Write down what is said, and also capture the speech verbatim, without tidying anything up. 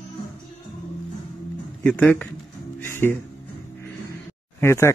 И так все. Итак.